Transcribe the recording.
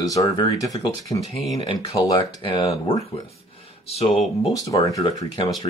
Are very difficult to contain and collect and work with. So most of our introductory chemistry